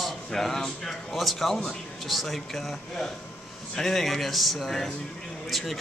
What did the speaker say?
Yeah. Well, it's a compliment, just like anything, I guess. It's a great.